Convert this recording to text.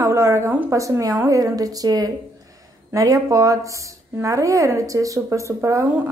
அவ்வளோ அழகாகவும் பசுமையாகவும் இருந்துச்சு. நிறைய பாட்ஸ் நிறைய இருந்துச்சு. சூப்பர் சூப்பராகவும்.